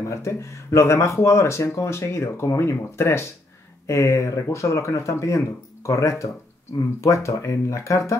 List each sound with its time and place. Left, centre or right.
0.0 s speech: left